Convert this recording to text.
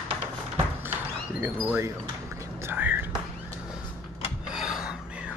You're getting late. I'm getting tired. Oh, man.